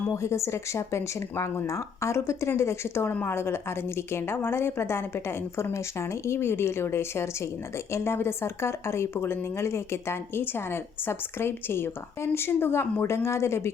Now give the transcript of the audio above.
സാമൂഹിക സുരക്ഷാ പെൻഷൻ വാങ്ങുന്ന 62 ലക്ഷത്തോളം ആളുകൾ അറിഞ്ഞിരിക്കേണ്ട വളരെ പ്രധാനപ്പെട്ട ഇൻഫർമേഷനാണ് ഈ വീഡിയോയിലൂടെ ഷെയർ ചെയ്യുന്നത്. എല്ലാവിധ സർക്കാർ അറിയിപ്പുകളും നിങ്ങളിലേക്കെത്താൻ ഈ ചാനൽ സബ്സ്ക്രൈബ് ചെയ്യുക. പെൻഷൻ തുക മുടങ്ങാതെ.